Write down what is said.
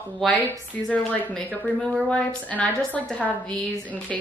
Wipes, these are like makeup remover wipes, and I just like to have these in case